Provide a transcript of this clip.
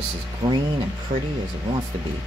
This is green and pretty as it wants to be.